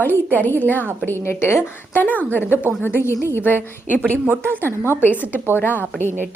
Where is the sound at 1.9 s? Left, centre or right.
Left.